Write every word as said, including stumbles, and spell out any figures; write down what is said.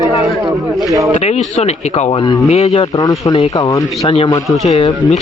ત્રેવીસો ને એકાવન, બે હજાર ત્રણસો ને એકાવન સાનિયા મરચું છે. મિક્સ.